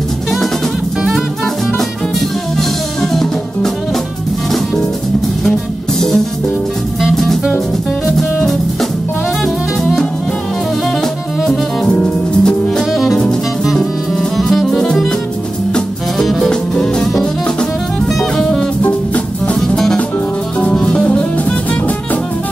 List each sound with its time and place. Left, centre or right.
2.5 s music: centre
7.2 s music: centre
12.0 s music: centre
12.9 s music: centre
14.3 s music: centre
18.8 s music: left
19.7 s music: centre